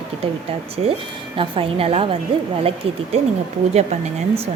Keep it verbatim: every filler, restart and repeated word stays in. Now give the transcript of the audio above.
கிட்ட விட்டாச்சு. நான் ஃபைனலாக வந்து விளக்கேற்றிட்டு நீங்கள் பூஜை பண்ணுங்கன்னு சொன்னேன்.